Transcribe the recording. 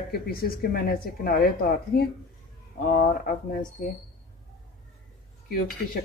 के पीसेस के मैंने ऐसे किनारे उतार लिए और अब मैं इसके क्यूब्स की।